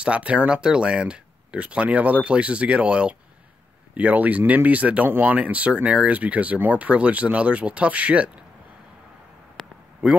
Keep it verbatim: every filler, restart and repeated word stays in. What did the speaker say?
Stop tearing up their land. There's plenty of other places to get oil. You got all these NIMBYs that don't want it in certain areas because they're more privileged than others. Well, tough shit. We